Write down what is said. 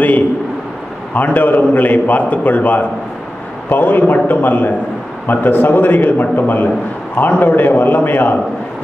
ஆண்டவர் உங்களை பார்த்து கொள்வார். பவுல் மட்டுமல்ல, மற்ற சகோதரிகள் மட்டுமல்ல, ஆண்டவருடைய வல்லமையால்.